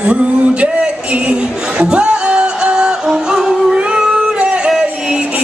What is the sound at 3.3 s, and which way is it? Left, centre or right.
Yodeling, centre.